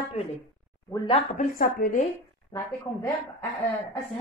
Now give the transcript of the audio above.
S'appeler، ولا قبل s'appeler نعطيكم verbe أسهل.